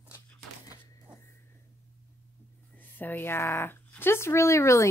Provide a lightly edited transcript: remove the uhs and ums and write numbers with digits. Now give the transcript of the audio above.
So yeah, just really, really